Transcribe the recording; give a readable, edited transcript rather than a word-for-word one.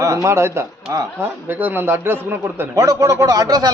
ನೀನ್ ಮಾಡು, ಆಯ್ತಾ? ಹಾ, ಬೇಕಾದ್ರೆ ನಂದು ಅಡ್ರೆಸ್ ಕೂಡ ಕೊಡ್ತೇನೆ. ಕೊಡು ಕೊಡು ಕೊಡು ಅಡ್ರೆಸ್.